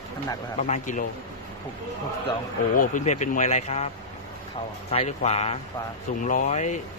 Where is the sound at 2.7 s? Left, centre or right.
Left.